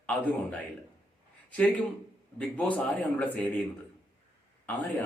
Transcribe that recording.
അതും ഉണ്ടായില്ല. ശരിക്കും ബിഗ് ബോസ് ആരെയാണ് ഇവിടെ സേവ് ചെയ്യുന്നത്? ആരെയാണ്?